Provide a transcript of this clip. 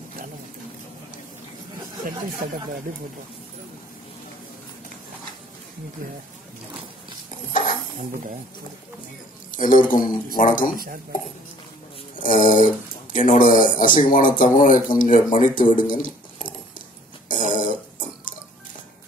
Setting setup அப்படியே போட்டோம். எல்லோருக்கும் வணக்கம். என்னோட அசிங்கமான தமிழை கொஞ்சம் மன்னித்து விடுங்கள்.